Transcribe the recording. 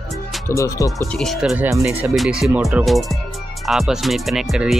तो दोस्तों कुछ इस तरह से हमने सभी डीसी मोटर को आपस में कनेक्ट कर दिया।